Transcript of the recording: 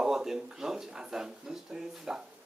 Odemknąć, a zamknąć to jest za.